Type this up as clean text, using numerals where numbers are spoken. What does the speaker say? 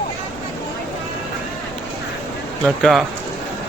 แล้วก็